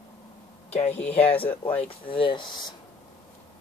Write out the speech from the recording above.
Okay, he has it like this.